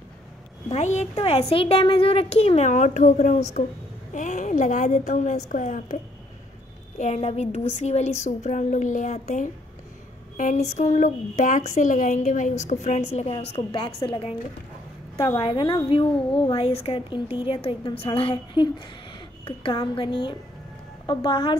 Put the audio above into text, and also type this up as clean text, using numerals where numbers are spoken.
भाई एक तो ऐसे ही डैमेज हो रखी है, मैं और ठोक रहा हूँ उसको। लगा देता हूँ मैं इसको यहाँ पे। एंड अभी दूसरी वाली सुपरा हम लोग ले आते हैं। एंड इसको हम लोग बैक से लगाएंगे भाई, उसको फ्रंट से लगाए, उसको बैक से लगाएंगे, तब आएगा ना व्यू। वो भाई इसका इंटीरियर तो एकदम सड़ा है, कोई काम का नहीं है। और बाहर।